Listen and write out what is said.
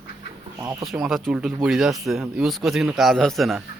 অবশ্যই মাথা চুল টুল পড়ে যাচ্ছে, ইউজ করছে কিন্তু কাজ হচ্ছে না।